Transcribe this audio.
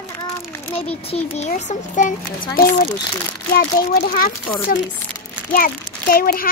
Maybe TV or something. They would, yeah, they would have some. Yeah, they would have.